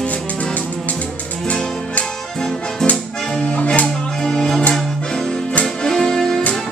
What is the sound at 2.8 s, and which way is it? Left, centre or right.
Accordion, centre.